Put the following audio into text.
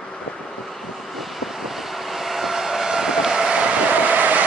(no speech)